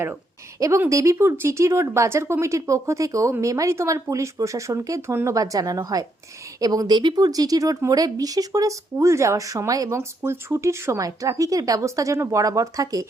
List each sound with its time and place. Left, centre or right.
0.9 s speech: right